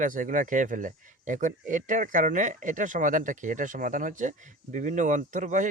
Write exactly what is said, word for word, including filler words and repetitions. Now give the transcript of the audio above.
আছে এগুলো খেয়ে ফেলে। এখন এটার কারণে এটার সমাধানটা কি? এটার সমাধান হচ্ছে বিভিন্ন অন্তর্বাহী।